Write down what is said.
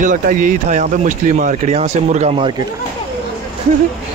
मुझे लगता है यही था यहाँ पे मछली मार्केट, यहाँ से मुर्गा मार्केट।